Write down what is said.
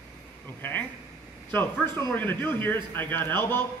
Okay? So first one we're gonna do here is I got elbow.